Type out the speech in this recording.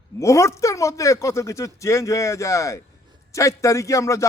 মুহূর্তের মধ্যে কত কিছু চেঞ্জ হয়ে যায়। 4 তারিখে আমরা যা